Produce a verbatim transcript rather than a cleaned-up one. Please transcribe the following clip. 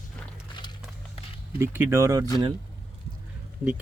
Dickey door original. Dickey.